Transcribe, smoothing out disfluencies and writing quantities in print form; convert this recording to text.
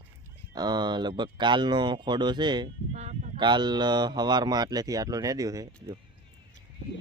લગભગ કાલનો ખોડો છે. કાલ સવારમાં આટલેથી આટલો નેદ્યો છે. જો.